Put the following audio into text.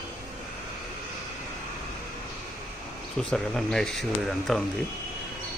చూస్తారు కదా, మెష్ ఇదంతా ఉంది.